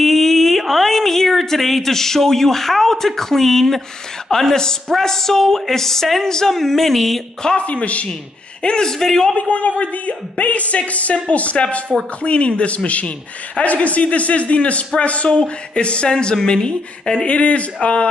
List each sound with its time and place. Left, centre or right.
0.0 s a sound: centre
4.3 s speech: centre
6.5 s speech: centre
7.5 s speech: left
8.6 s speech: left
9.0 s speech: centre
9.4 s speech: left
15.2 s speech: left
17.3 s speech: left